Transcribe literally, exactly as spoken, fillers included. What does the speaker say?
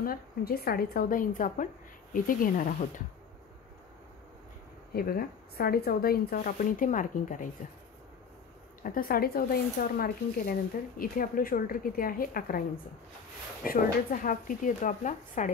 म्हणजे साडे चौदा इंच आपण इथे घेणार आहोत. हे बघा, साडे चौदा इंचावर आपण इथे मार्किंग करायचं. आता साडे चौदा इंचावर मार्किंग केल्यानंतर इथे आपलं शोल्डर किती आहे, अकरा इंच. शोल्डरचा हाफ किती येतो आपला, साडे.